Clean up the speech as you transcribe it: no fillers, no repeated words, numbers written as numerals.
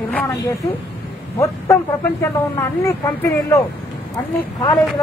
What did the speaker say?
నిర్మాణం చేసి మొత్తం ప్రపంచంలో ఉన్న అన్ని కంపెనీల్లో, అన్ని కాలేజీల.